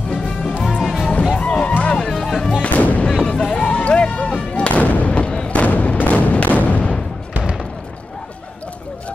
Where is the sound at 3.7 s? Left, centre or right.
Left.